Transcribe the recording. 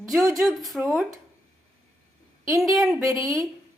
Jujube fruit, Indian berry.